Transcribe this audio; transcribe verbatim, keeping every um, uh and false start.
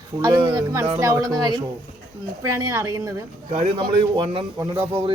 അത് നിങ്ങൾക്ക് മനസ്സിലാവുള്ളൂ എന്ന കാര്യം ഉം, ഇപ്പോഴാണ് ഞാൻ അറിയുന്നത്. കാര്യം നമ്മൾ ഈ one one and half hour.